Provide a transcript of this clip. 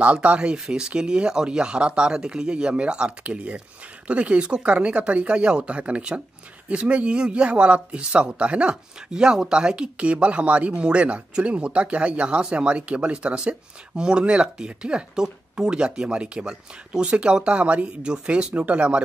लाल तार है ये फेस के लिए है और यह हरा तार है देख लीजिए, यह मेरा अर्थ के लिए है। तो देखिए इसको करने का तरीका यह होता है कनेक्शन, इसमें ये यह वाला हिस्सा होता है ना, यह होता है कि केबल हमारी मुड़े ना। एक्चुअली में होता क्या है, यहाँ से हमारी केबल इस तरह से मुड़ने लगती है, ठीक है, तो टूट जाती है हमारी केबल। तो उससे क्या होता है, हमारी जो फेस न्यूट्रल है हमारे।